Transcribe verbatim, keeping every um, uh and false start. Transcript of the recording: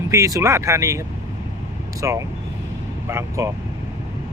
พีสุราษฎร์ธานีครับ สอง บางกอก